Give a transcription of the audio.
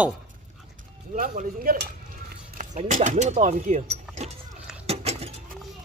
Dữ lắm, còn lấy dữ nhất đấy. Đánh cả nước to bên kia.